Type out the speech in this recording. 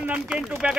Namkeen 2 packet.